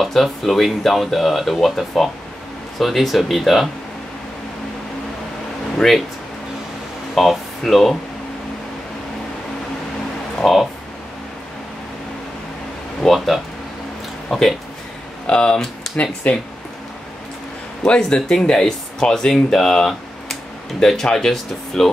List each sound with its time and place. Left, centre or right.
0.0 s speech: centre
5.8 s speech: centre
7.2 s speech: centre
10.4 s speech: centre
13.0 s speech: centre
15.2 s speech: centre
17.8 s speech: left